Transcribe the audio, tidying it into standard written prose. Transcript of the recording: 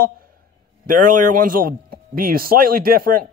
The earlier ones will be slightly different.